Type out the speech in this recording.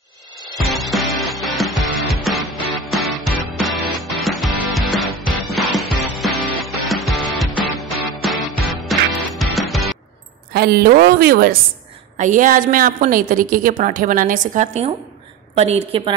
Hello viewers, आइए आज मैं आपको नई तरीके के पराठे बनाने सिखाती हूँ। पनीर के पराठे।